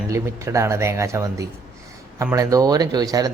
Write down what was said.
Unlimited ആണ് തേങ്ങാ ചമ്മന്തി. നമ്മളെന്തോരം ചോദിച്ചാലും.